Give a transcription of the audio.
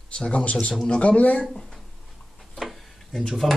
Sacamos el segundo cable, enchufamos.